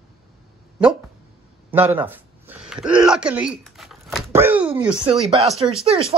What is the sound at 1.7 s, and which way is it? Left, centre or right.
Speech, centre.